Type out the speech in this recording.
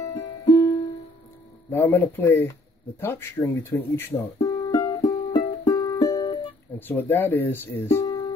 Now I'm going to play the top string between each note. And so what that is, is